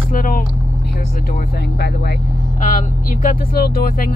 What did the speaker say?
Here's the door thing, by the way. You've got this little door thing.